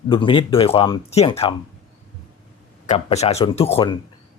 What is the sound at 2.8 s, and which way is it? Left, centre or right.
Speech, left.